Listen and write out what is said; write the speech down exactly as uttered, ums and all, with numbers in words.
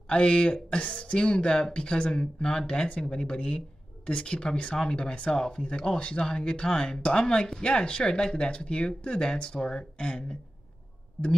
I assumed that because I'm not dancing with anybody, this kid probably saw me by myself and he's like, oh, she's not having a good time. So I'm like, yeah, sure, I'd like to dance with you. To the dance floor, and the